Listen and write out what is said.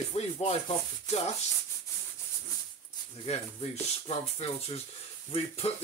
If we wipe off the dust, again, re-scrub filters, re-put